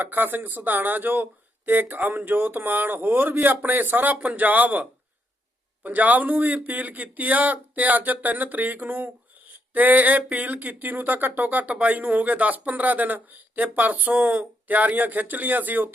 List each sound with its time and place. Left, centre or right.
0.0 s speech: right